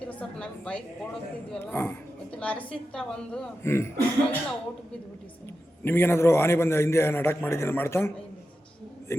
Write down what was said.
Sir, ನಾವು bike ಓಡೋಗ್ತಿದ್ವಲ್ಲ, ಗೊತ್ತಿಲ್ಲ, ಅರಸಿತ್ತ ಒಂದು, ಹಂಗಾಗಿ ನಾವು ಓಟಕ್ಕೆ ಬಿದ್ದುಬಿಟ್ಟಿವಿ ಸರ್. ನಿಮಗೇನಾದರೂ ಆನೆ ಬಂದ ಹಿಂದೆ ಏನು ಅಟ್ಯಾಕ್ ಮಾಡಿದ್ದೇನೆ ಮಾಡ್ತಾ? ಇಲ್ಲ.